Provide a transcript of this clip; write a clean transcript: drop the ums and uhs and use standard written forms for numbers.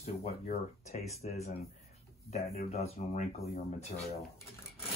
To what your taste is and that it doesn't wrinkle your material.